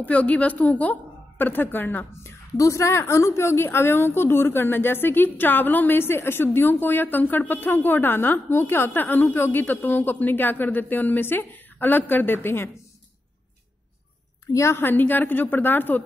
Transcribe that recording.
उपयोगी वस्तुओं को पृथक करना। दूसरा है अनुपयोगी अवयवों को दूर करना, जैसे कि चावलों में से अशुद्धियों को या कंकड़ पत्थरों को हटाना, वो क्या होता है, अनुपयोगी तत्वों को अपने क्या कर देते हैं, उनमें से अलग कर देते हैं। या हानिकारक जो पदार्थ होते